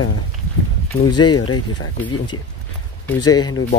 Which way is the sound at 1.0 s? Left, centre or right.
Centre.